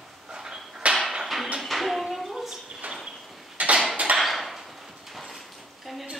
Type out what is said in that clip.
Kan je